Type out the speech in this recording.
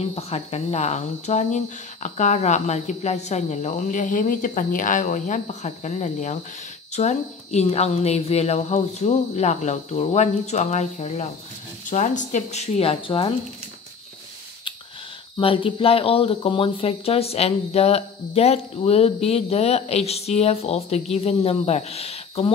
Pakhat kan la ang. Chuanin a karah multiply sign a lo awm leh a, he mite pahnih aiawh hian pakhat kan la leh ang. Chuan in ang nei ve lo ho chu lak loh tur, 1 hi chu a ngai kher lo. Chuan step 3 ah chuan multiply all the common factors and that will be the HCF of the given number.